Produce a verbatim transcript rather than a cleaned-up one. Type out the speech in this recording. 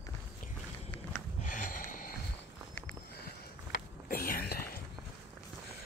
And